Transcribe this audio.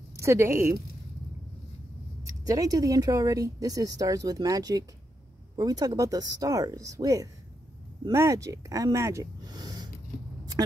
Today, did I do the intro already? This is Stars with Magic, where we talk about the stars with magic. I'm Magic.